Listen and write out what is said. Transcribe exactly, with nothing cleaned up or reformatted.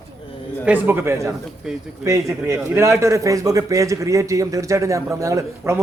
Facebook പേജാണ്. Page create, ഇതിനായിട്ടൊരു Facebook page create ചെയ്യും. തീർച്ചയായിട്ടും ഞാൻ ഞങ്ങൾ പ്രൊമോട്ട്.